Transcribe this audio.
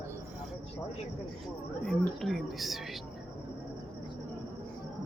Entry this.